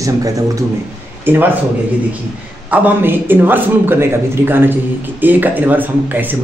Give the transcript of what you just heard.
हम कहते हैं उर्दू में, इन्वर्स हो गया। ये देखिए, अब हमें इन्वर्स मालूम करने का भी तरीका आना चाहिए कि ए का इन्वर्स हम कैसे।